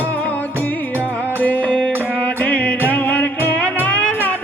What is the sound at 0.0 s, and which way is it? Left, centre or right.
Music, left.